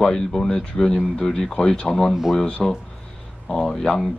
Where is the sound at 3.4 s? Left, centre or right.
Centre.